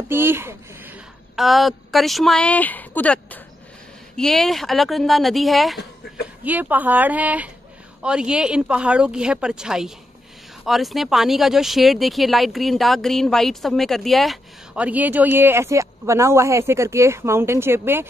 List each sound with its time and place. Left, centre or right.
0.1 s a woman's voice: centre
6.0 s speech: left
6.4 s a woman's voice: centre